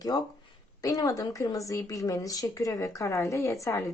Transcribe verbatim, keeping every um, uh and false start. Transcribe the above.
Yok. Benim Adım Kırmızı'yı bilmeniz Şeküre ve Kara'yla yeterli.